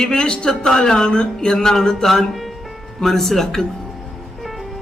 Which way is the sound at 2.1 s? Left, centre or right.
Centre.